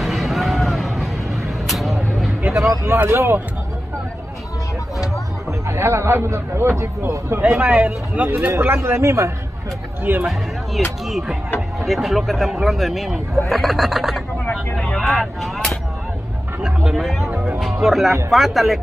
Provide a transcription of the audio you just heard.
Este no salió. Allá la mano no pegó, chico. Ey, maje, no te estés burlando de mí, maje. Aquí, maje, aquí, aquí. Estas locas están burlando de mí, maje. No, hombre, maje. Por las patas le